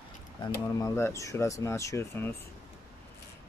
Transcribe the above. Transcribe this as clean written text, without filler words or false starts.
Yani normalde şurasını açıyorsunuz.